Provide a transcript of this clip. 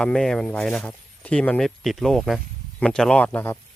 แม่มันไว้นะครับ ที่มันไม่ติดโรคนะ มันจะรอดนะครับ